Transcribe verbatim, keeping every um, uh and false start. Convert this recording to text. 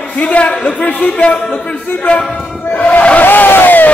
Keep that. Look for the seatbelt. Look for the seatbelt. Oh!